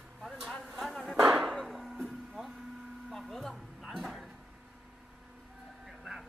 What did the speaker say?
把这蓝色的盒子啊，把盒子蓝色的。